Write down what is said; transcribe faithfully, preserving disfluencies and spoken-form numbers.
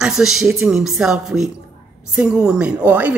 Associating himself with single women or even.